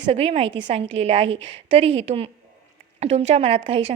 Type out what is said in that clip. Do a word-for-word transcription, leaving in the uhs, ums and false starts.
सगळी माहिती सांगितलेली आहे. तरीही तुम तुमच्या मनात काही शंका.